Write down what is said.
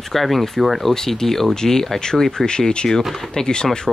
Subscribing if you are an OCD OG. I truly appreciate you. Thank you so much for